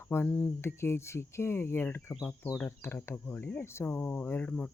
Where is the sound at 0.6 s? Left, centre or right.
Left.